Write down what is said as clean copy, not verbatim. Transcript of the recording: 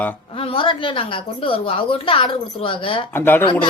மோராட்டில் நாங்கள் கொண்டு வருவோம். அவங்க வீட்டில் ஆர்டர் கொடுத்துருவாங்க. அந்த ஆர்டர்.